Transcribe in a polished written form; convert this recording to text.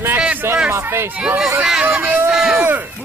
Sand in my face, bro.